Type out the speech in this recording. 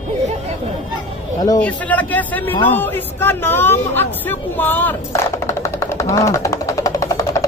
Hello, इस लड़के से मिलो, इसका नाम अक्षय कुमार। हाँ।